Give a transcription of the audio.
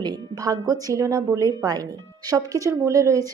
ভাগ্য ছিল না বলেই পাইনি। সবকিছুর মূলে রয়েছে।